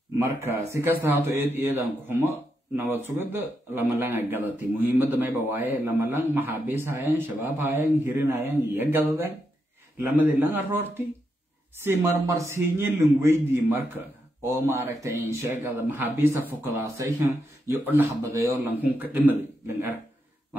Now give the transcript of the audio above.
Marka si kasta haato eed iyadan ku xumo nabad sugidda lama langa gadatay. Muhiimadda mayba waaye lama lang maxaabiis haayeen, shabaab haayeen, hirinayeen iyo gadadeen lamadii langa roorti si marmarsiinye lan weydii. Marka oo maaragtay sheegada maxaabiista fokadaasay iyo olaxbadeeyo lankunka dhimaday lan arag.